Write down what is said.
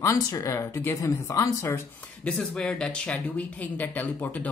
Answer to give him his answers. This is where that shadowy thing that teleported.